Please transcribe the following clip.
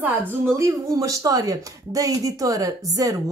Uma história da editora 08.